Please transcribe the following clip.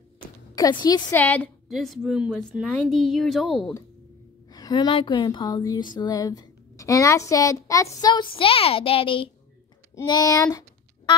Because he said this room was 90 years old, where my grandpa used to live. And I said, that's so sad, Daddy. And